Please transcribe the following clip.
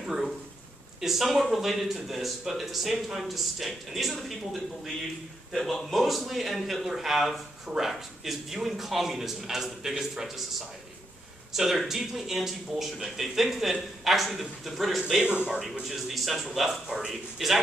Group is somewhat related to this, but at the same time distinct. And these are the people that believe that what Mosley and Hitler have correct is viewing communism as the biggest threat to society. So they're deeply anti-Bolshevik. They think that actually the British Labour Party, which is the central-left party, is